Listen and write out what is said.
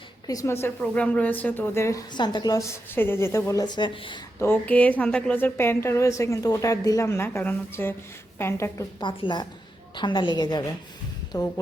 ক্রিসমাসের প্রোগ্রাম রয়েছে, তো ওদের সান্তাক্লজ সেজে যেতে বলেছে। তো ওকে সান্তাক্লজের প্যান্টটা রয়েছে, কিন্তু ওটা আর দিলাম না, কারণ হচ্ছে প্যান্টটা একটু পাতলা, ঠান্ডা লেগে যাবে। তো।